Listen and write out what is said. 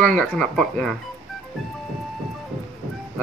Nggak kena pot ya.